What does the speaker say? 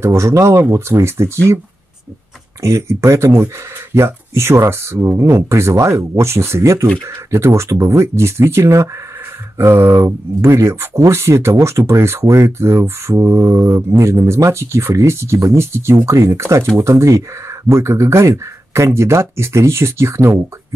Этого журнала, вот свои статьи. И поэтому я еще раз, ну, призываю, очень советую для того, чтобы вы действительно были в курсе того, что происходит в мире нумизматики, фалеристики, бонистики Украины. Кстати, вот Андрей Бойко-Гагарин, кандидат исторических наук.